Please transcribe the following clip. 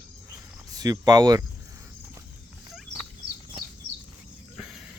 Sweep power.